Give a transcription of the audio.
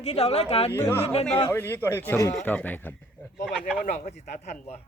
กินออกรายการมืออื่นแม่นบ่ เอาอีหลีตัวนี้ ชมต่อไปครับ บ่มั่นใจว่าน้องเขาสิตัดทันบ่